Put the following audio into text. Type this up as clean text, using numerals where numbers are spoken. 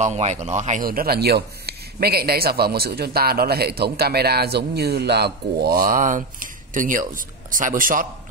Loa ngoài của nó hay hơn rất là nhiều. Bên cạnh đấy, sản phẩm của sự chúng ta đó là hệ thống camera giống như là của thương hiệu Cybershot.